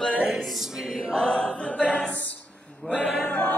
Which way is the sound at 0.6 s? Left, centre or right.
Centre.